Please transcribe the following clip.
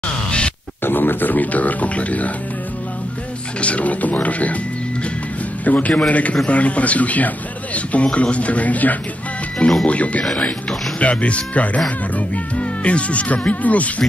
No me permite ver con claridad. Hay que hacer una tomografía. De cualquier manera hay que prepararlo para cirugía. Supongo que lo vas a intervenir ya. No voy a operar a Héctor. La descarada Rubí, en sus capítulos finales.